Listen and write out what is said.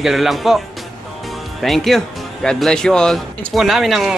Lang po. Thank you. God bless you all. Po namin ng